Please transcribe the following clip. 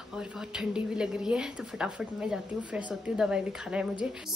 और बहुत ठंडी भी लग रही है, तो फटाफट मैं जाती हूँ, फ्रेश होती हूँ, दवाई भी खाना है मुझे।